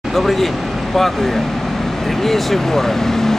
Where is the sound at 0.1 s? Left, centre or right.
Centre.